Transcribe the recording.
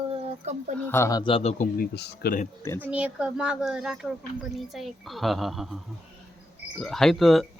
Company. हां हां जाधव कंपनीकडे आहेत त्यांचं. आणि एक माग राठोड कंपनीचा एक. हां हां हां हां हां तर आहेत.